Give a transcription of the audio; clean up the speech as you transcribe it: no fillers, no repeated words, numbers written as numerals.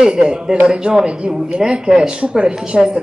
Sede della regione di Udine, che è super efficiente.